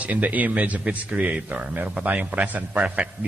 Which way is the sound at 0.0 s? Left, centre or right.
Right.